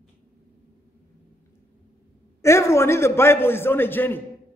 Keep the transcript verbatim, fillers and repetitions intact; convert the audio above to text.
Everyone in the Bible is on a journey.